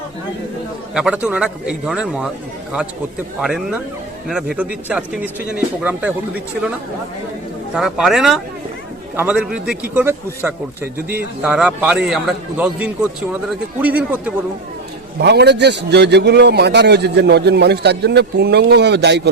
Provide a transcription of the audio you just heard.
ব্যাপারটা হচ্ছে ওনারা এই ধরনের কাজ করতে পারেন না, এনারা ভেটো দিচ্ছে। আজকে নিশ্চয়ই জানি এই প্রোগ্রামটাই হতে দিচ্ছিল না, তারা পারে না, আমাদের বিরুদ্ধে কি করবে, কুৎসা করছে। যদি তারা পারে, আমরা 10 দিন করছি, ওনাদেরকে 20 দিন করতে বলুন। ভাঙড়ের যেগুলো মার্ডার হয়েছে, যে 9 জন মানুষ, তার জন্য পূর্ণাঙ্গভাবে দায়ী।